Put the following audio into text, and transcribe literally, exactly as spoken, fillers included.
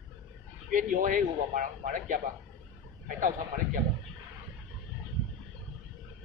远洋彼有无？嘛人嘛咧夹啊，海盗船嘛咧夹啊。